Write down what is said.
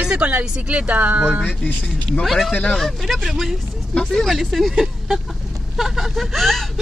Ese con la bicicleta. Volvé y sí, no para este lado. Pero no sé cuál es el.